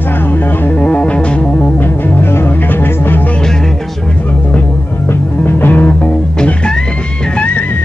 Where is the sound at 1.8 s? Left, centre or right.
Left.